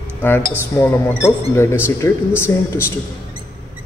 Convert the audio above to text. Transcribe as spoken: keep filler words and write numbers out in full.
Add a small amount of lead acetate in the same test tube.